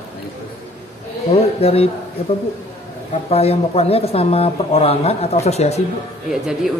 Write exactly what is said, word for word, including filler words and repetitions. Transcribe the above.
Nah, itu. Kalau dari apa Bu? Apa yang melakukannya atas nama perorangan atau asosiasi, Bu? Ya, jadi.